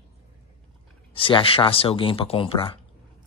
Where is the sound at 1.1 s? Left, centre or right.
Centre.